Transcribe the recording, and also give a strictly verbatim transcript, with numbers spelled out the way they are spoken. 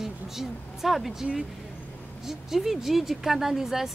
De, sabe, de, de dividir, de canalizar essa